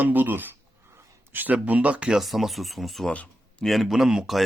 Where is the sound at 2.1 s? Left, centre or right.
Centre.